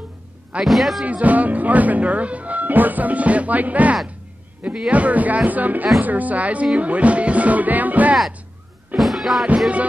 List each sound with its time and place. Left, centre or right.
0.7 s speech: centre
1.0 s speech: right
8.9 s speech: centre